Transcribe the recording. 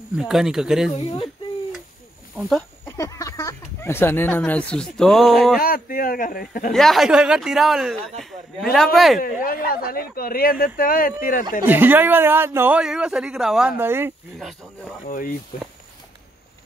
Mecánica, ¿querés? ¿Dónde está? Esa nena me asustó. Ya, tío, agarré. Ya, iba a dejar tirado el... Mira, pues. Yo iba a salir corriendo, este va a tirar el teléfono. Yo iba a dejar, no, yo iba a salir grabando ahí. Mira hasta dónde va. Oí, pues.